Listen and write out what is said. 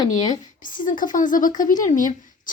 Saniye. Bir sizin kafanıza bakabilir miyim?